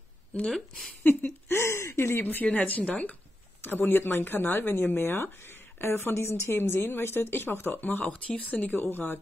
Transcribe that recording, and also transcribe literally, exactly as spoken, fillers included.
Ne? Ihr Lieben, vielen herzlichen Dank. Abonniert meinen Kanal, wenn ihr mehr äh, von diesen Themen sehen möchtet. Ich mache mach auch tiefsinnige Orakel.